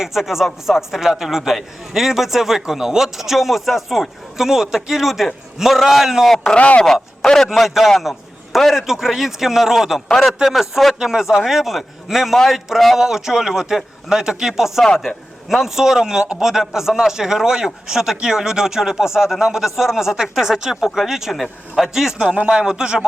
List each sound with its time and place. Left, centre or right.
0.0 s a man's voice: centre
6.4 s speech: left
6.8 s a man's voice: centre
7.5 s a man's voice: centre
21.9 s a man's voice: centre
22.3 s a man's voice: right